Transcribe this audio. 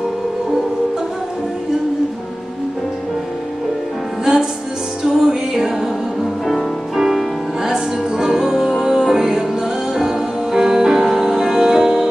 By a little. That's the story of, that's the glory of love.